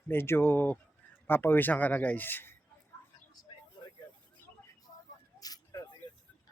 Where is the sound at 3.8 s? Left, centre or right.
Left.